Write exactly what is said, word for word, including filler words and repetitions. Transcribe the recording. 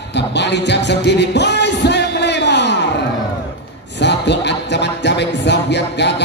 Kembali jam sendiri, boy saya melebar. Satu ancaman Jabeng Saf yang gagal.